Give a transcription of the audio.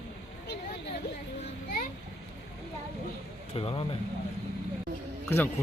대단하네. 그냥.